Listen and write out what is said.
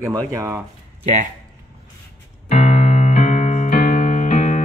Mới cho cha.